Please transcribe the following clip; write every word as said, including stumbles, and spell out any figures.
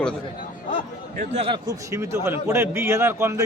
করে দেন। এটা তো এখন খুব সীমিত করেন, কোটে বিশ হাজার কম।